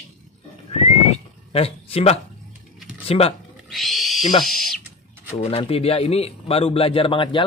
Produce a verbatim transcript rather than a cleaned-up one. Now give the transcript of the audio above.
Eh, Simba. Simba. Simba. Tuh, nanti dia ini baru belajar banget jalan.